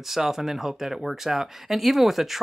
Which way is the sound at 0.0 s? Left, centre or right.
Centre.